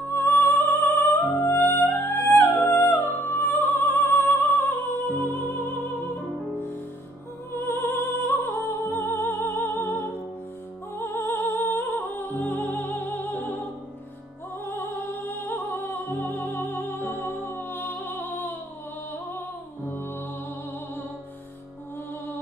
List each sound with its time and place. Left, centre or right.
0.1 s music: left
7.5 s music: left
15.3 s music: left